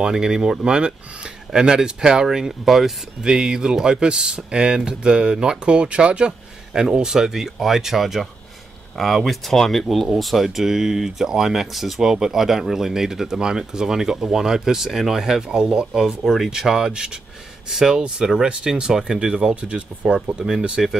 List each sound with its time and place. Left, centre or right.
0.0 s speech: centre
3.3 s speech: centre
6.7 s speech: centre
19.6 s speech: right
20.3 s speech: centre